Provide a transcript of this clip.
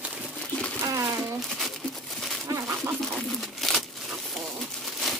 I don't know what this is. Let's see.